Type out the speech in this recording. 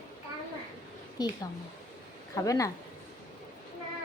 কি খামো? খাবে না?